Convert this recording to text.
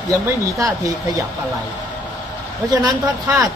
ยังไม่มีท่าทีขยับอะไร เพราะฉะนั้นถ้าท่า